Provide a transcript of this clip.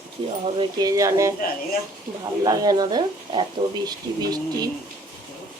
কি হবে কে জানে, জানি না। ভাল লাগে না রে এত বৃষ্টি বৃষ্টি।